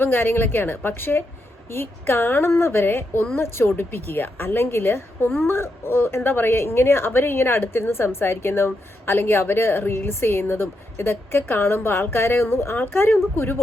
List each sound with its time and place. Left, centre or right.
0.0 s speech: left